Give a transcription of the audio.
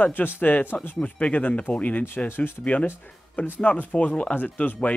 It's not just much bigger than the 14-inch ASUS, to be honest, but it's not as portable as it does weigh.